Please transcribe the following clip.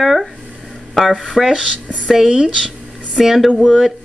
Are fresh sage, sandalwood,